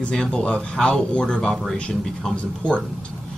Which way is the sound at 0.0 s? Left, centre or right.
Centre.